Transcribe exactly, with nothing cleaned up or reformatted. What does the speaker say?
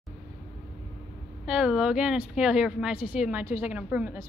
Hello again, it's Mikhail here from I C C with my two second improvement this